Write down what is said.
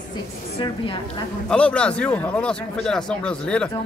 Alô Brasil, alô nossa Confederação Brasileira.